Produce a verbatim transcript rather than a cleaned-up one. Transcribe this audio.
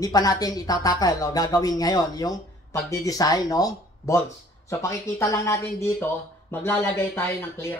Hindi pa natin itatakal o gagawin ngayon yung pagdi-design ng bolts. So pakikita lang natin dito, maglalagay tayo ng clear.